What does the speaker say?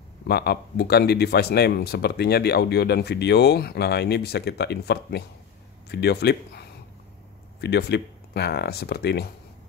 Maaf, bukan di device name, sepertinya di audio dan video. Nah, ini bisa kita invert nih. Video flip, video flip. Nah, seperti ini.